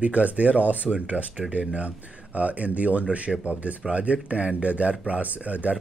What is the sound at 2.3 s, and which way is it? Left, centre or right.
Speech, right.